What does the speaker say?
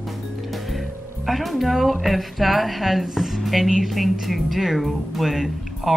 I don't know if that has anything to do with